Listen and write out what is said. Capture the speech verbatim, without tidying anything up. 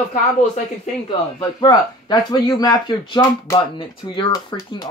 Of combos I can think of. Like, bruh, that's where you map your jump button to your freaking.